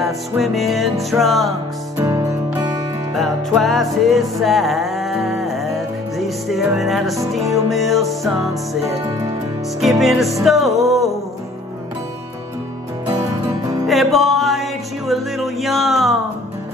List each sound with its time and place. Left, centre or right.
0.0 s music: centre
9.8 s music: centre
13.1 s music: centre
13.8 s music: centre